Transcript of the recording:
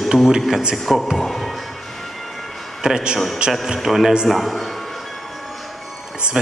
Turi kad se kopo. Trećoj, četvrtoj, ne znam. Sve.